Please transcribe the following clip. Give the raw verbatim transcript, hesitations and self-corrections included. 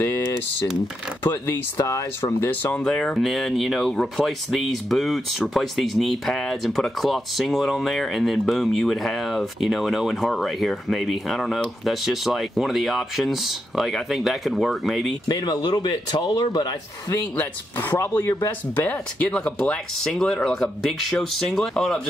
this and put these thighs from this on there, and then, you know, replace these boots, replace these knee pads, and put a cloth singlet on there, and then boom, you would have, you know, an Owen Hart right here, maybe. I don't know. That's just like one of the options. Like, I think that could work, maybe. Made him a little bit taller, but I think that's probably your best bet. Getting like a black singlet or like a Big Show singlet. Hold up.